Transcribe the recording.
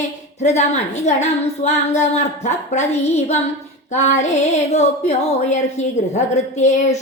ധൃതമണിഗണം സ്വാംഗമർത്ഥപ്രദീപം കാലേ ഗോപ്യോ യർഹി ഗൃഹകൃത്യേഷു.